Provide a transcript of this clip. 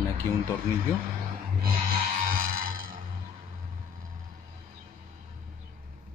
Aquí un tornillo.